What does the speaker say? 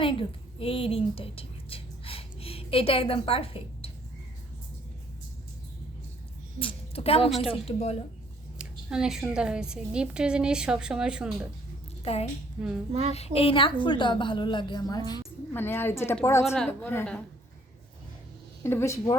এই রিংটাই ঠিক আছে, এটা একদম পারফেক্ট। তো কেমন হয়েছে একটু বলো। অনেক সুন্দর হয়েছে, গিফটের জিনিস সব সময় সুন্দর। তাই। এই নাক ফুলটা ভালো লাগে আমার, মানে আর যেটা পরা ছিল, হ্যাঁ, এটা বেশি বড়।